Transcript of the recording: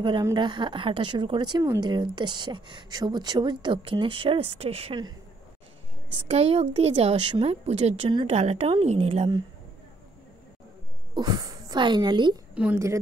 এবার আমরা হাঁটা শুরু করেছি মন্দিরের উদ্দেশ্যে। সবুজ সবুজ দক্ষিণেশ্বর স্টেশন। স্কাইওয়াক দিয়ে যাওয়ার সময় পুজোর জন্য ডালাটাও নিয়ে নিলাম। উফ, ফাইনালি মন্দিরের।